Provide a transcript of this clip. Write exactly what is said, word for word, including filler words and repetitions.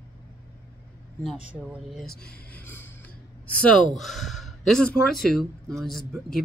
Not sure what it is. So this is part two. I'm gonna just give